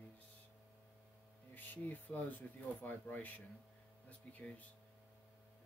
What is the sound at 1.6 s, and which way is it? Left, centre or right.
Speech, left.